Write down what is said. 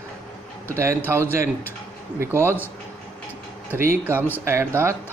10,000 because 3 comes at the